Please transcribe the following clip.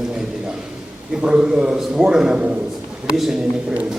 Ділянки. І про створення вулиць рішення не прийнято.